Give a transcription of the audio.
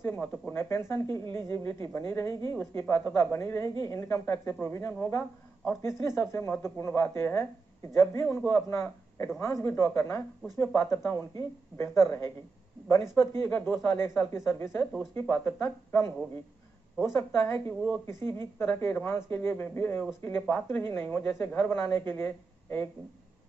महत्वपूर्ण है। पेंशन की एलिजिबिलिटी बनी रहेगी, उसकी पात्रता बनी रहेगी, इनकम टैक्स से प्रोविजन होगा। और तीसरी सबसे महत्वपूर्ण बात यह है कि जब भी उनको अपना एडवांस भी ड्रॉ करना है उसमें पात्रता उनकी बेहतर रहेगी, बनिस्बत की अगर 2 साल 1 साल की सर्विस है तो उसकी पात्रता कम होगी। हो सकता है कि वो किसी भी तरह के एडवांस के लिए उसके लिए पात्र ही नहीं हो, जैसे घर बनाने के लिए एक।